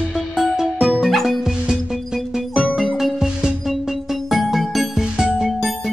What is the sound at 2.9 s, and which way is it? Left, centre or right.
Music, centre.